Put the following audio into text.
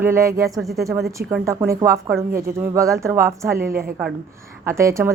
आहे गॅसवरती, त्याच्यामध्ये चिकन टाकून एक वाफ काढून घ्यायची. तुम्ही बघाल तर वाफ झालेली आहे काढून. आता याच्यामध्ये.